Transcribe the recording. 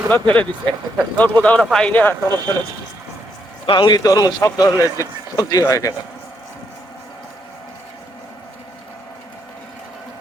ফেলে দিছে। তরমুজ আমরা পাই না, তরমুজ ফেলে দিচ্ছে। বাঙালি তরমুজ সব ধরনের সবজি হয় এখানে।